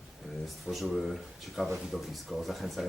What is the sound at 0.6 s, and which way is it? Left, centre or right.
Speech, centre.